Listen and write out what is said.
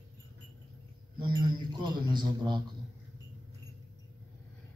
Нам його ніколи не забракло.